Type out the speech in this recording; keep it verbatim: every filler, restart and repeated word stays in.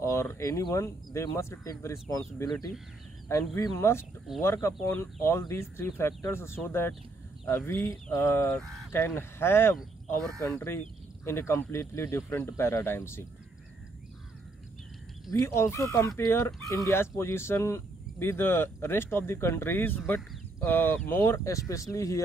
Or anyone, they must take the responsibility, and we must work upon all these three factors so that uh, we uh, can have our country in a completely different paradigm shift. We also compare India's position with the rest of the countries, but uh, more especially here.